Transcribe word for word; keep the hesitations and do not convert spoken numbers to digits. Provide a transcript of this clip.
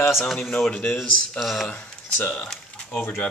I don't even know what it is. Uh, it's a overdrive.